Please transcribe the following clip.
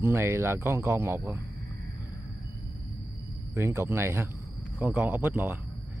Này là có con một nguyên cụm này ha, có con ốc vít một à.